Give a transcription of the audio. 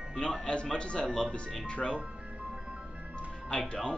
You know, as much as I love this intro, I don't.